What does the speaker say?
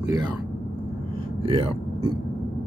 Yeah. Yeah.